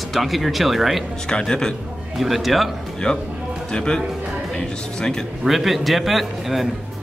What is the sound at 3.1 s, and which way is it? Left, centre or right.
Speech, left.